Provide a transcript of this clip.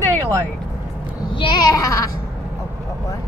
Daylight. Yeah. Oh, what?